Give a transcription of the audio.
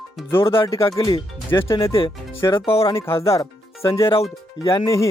जोरदार टीका केली. ज्येष्ठ नेते शरद पवार आणि खासदार संजय राऊत यांनीही.